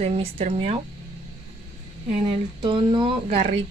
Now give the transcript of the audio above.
De Mr. Meow en el tono Garrita.